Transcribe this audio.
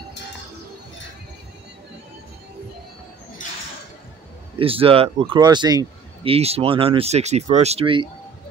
We're crossing East 161st Street.